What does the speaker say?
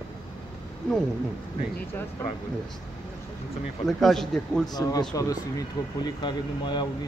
Nu, nu. Nu Nici asta? Nu este. Mulțumim foarte Lăcașii de cult sunt destul. La actuală sunt mitropolit care nu mai au nici.